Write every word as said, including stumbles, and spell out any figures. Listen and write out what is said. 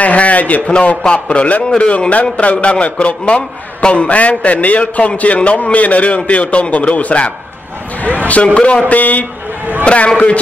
ហាជាភ្នោកប់ព្រលឹងរឿងហ្នឹងត្រូវដឹងឲ្យគ្រប់មុំកុំអាងតែនាលធំជាងនំមានរឿងទាវទុំគំរូស្រាប់។ សង្គ្រោះទីប្រាំគឺ